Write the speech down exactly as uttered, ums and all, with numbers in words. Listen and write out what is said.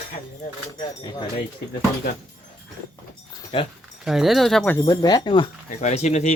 ให้ข่อยได้สิบนาทีก่อน ใช่ได้โทรศัพท์ก็สิเบิดแบตนี่ว่ะ ให้ข่อยได้สิบนาที.